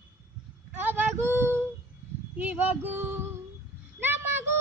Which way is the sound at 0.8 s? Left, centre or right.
Right.